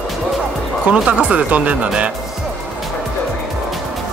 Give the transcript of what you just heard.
この高さで飛んでんだね。